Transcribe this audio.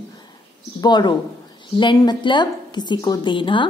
Borrow, lend मतलब किसी को देना।